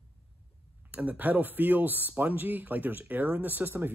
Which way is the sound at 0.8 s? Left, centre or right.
Right.